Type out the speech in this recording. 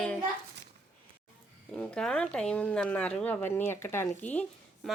ఇంకా టైం ఉందన్నారు అవన్నీ ఎక్కటానికి.